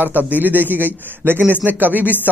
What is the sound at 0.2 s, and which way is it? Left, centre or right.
Speech, right.